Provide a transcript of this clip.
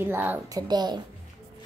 Vlog today.